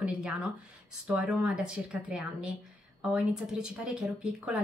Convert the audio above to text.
Conegliano, sto a Roma da circa 3 anni. Ho iniziato a recitare che ero piccola.